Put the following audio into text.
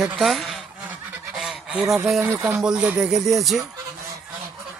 একটা পুরাটাই আমি কম্বল দিয়ে ঢেকে দিয়েছি।